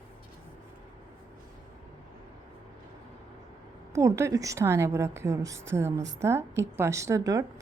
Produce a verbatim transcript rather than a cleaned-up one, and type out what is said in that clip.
Burada üç tane bırakıyoruz tığımızda. İlk başta dört.